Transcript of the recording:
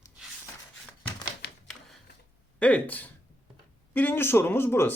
Evet. Birinci sorumuz burası.